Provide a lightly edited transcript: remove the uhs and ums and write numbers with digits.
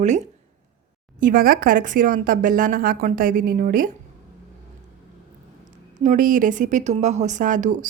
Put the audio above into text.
ಇವಾಗ ಕರಗಿಸಿರೋ ಅಂಥ ಬೆಲ್ಲನ ಹಾಕ್ಕೊತಾ ಇದ್ದೀನಿ ನೋಡಿ. ನೋಡಿ, ಈ ರೆಸಿಪಿ ತುಂಬ ಹೊಸದು.